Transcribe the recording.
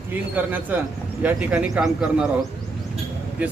Clean करण्याचं या ठिकाणी काम करणार आहोत. ते.